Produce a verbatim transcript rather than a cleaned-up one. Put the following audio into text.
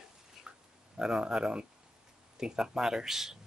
I don't I don't think that matters.